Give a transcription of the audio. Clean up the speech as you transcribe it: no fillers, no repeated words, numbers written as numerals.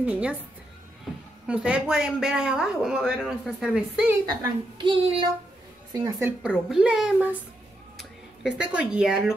Niñas, como ustedes pueden ver ahí abajo, vamos a ver nuestra cervecita, tranquilo, sin hacer problemas. Este collar lo